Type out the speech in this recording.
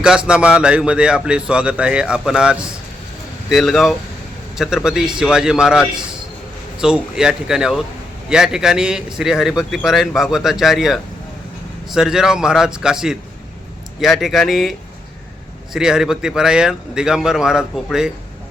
विकासनामा लाईव्हमध्ये आपले स्वागत आहे. आपण आज तेलगाव छत्रपती शिवाजी महाराज चौक या ठिकाणी आहोत. या ठिकाणी श्री हरिभक्तीपरायण भागवताचार्य सर्जेराव महाराज काशीद, या ठिकाणी श्री हरिभक्तीपरायण दिगंबर महाराज पोपळे.